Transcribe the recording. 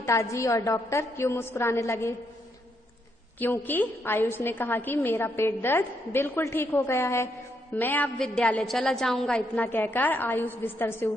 पिताजी और डॉक्टर क्यों मुस्कुराने लगे? क्योंकि आयुष ने कहा कि मेरा पेट दर्द बिल्कुल ठीक हो गया है, मैं अब विद्यालय चला जाऊंगा। इतना कहकर आयुष बिस्तर से।